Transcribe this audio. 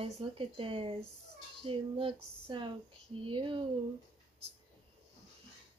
Guys, look at this. She looks so cute.